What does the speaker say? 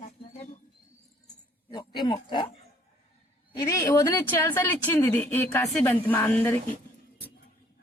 ఇది ఒకటే మొక్క. ఇది వదిన చాలాసార్లు ఇచ్చింది. ఇది ఈ కాశీ బంతి మా అందరికి.